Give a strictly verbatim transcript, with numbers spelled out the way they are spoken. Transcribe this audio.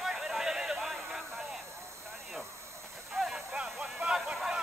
No.